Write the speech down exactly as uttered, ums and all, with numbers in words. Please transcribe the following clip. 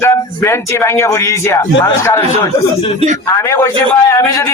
বেঞ্চি ভাঙ্গে পড়িয়েছি মানুষ কার। আমি কইছি, ভাই, আমি যদি।